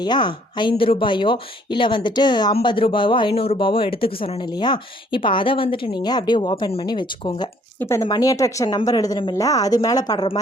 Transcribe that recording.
இல்லையா, 5 ரூபாயோ இல்லை வந்துட்டு 50 ரூபாவோ 500 ரூபாவோ எடுத்துக்க சொன்னேன் இல்லையா? இப்போ அதை வந்துட்டு நீங்கள் அப்படியே ஓப்பன் பண்ணி வச்சுக்கோங்க. இப்போ இந்த மணி அட்ராக்ஷன் நம்பர் எழுதணும் இல்லை, அது மேலே படுற மாதிரி.